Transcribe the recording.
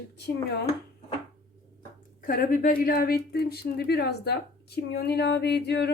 Kimyon, karabiber ilave ettim. Şimdi biraz da kimyon ilave ediyorum.